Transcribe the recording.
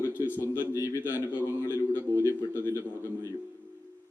കുറിച്ച് സ്വന്തം ജീവിത അനുഭവങ്ങളിലൂടെ ബോധ്യപ്പെട്ടതിന്റെ ഭാഗമായും.